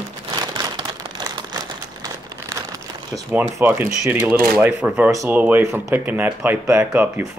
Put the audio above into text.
Just one fucking shitty little life reversal away from picking that pipe back up, you.